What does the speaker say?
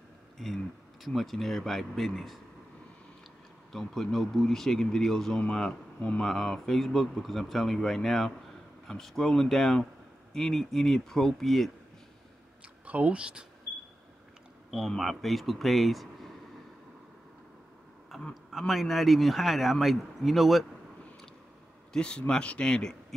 and too much in everybody's business. Don't put no booty shaking videos on my Facebook, because I'm telling you right now, I'm scrolling down any inappropriate post on my Facebook page. I might not even hide it. I might, you know what? This is my standard.